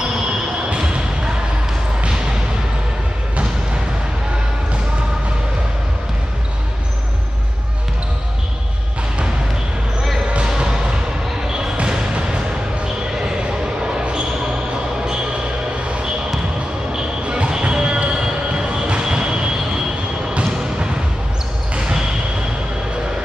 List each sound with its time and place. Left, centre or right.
10.3 s basketball bounce: right
14.0 s basketball bounce: right
16.9 s a sound: centre